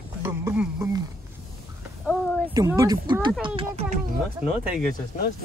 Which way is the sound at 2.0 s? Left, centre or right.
Centre.